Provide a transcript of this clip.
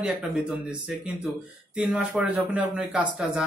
একটা বেতন দিচ্ছে, কিন্তু 3 মাস পরে যখনই আপনি ওই কাজটা যান।